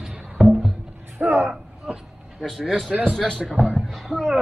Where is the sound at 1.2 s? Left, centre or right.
Right.